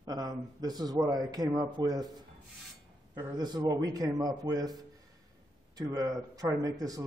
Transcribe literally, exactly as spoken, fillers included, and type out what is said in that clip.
Um, this is what I came up with, or this is what we came up with to uh, try to make this a